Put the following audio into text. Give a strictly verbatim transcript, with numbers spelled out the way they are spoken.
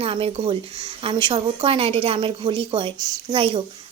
আমের ঘোল। আমের শরবত কয় না, এটা আমের ঘোলই কয়। যাই হোক।